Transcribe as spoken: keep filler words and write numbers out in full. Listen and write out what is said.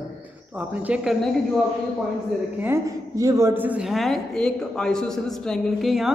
तो आपने चेक करना है कि जो आपको ये पॉइंट्स दे रखे हैं ये वर्टिसेस हैं एक आइसोसेलेस ट्रायंगल के या।